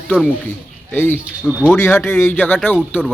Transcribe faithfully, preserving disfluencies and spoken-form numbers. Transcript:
উত্তরমুখী। এই গৌরীহাটের এই জায়গাটা উত্তর।